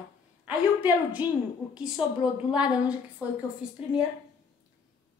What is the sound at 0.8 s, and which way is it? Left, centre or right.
Speech, centre.